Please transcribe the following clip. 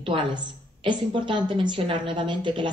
Actuales. Es importante mencionar nuevamente que la